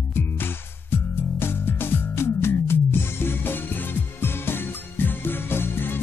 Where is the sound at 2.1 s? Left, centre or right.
Left.